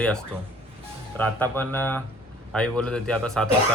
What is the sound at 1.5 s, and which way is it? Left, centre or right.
Speech, centre.